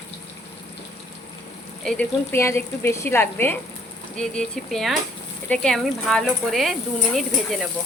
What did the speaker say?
এই দেখুন পেঁয়াজ একটু বেশি লাগবে, দিয়ে দিয়েছি পেঁয়াজ। এটাকে আমি ভালো করে 2 মিনিট ভেজে নেব।